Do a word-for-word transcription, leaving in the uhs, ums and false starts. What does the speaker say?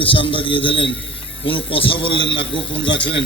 চান্দা দিয়ে দিলেন, কোনো কথা বললেন না, গোপন রাখলেন।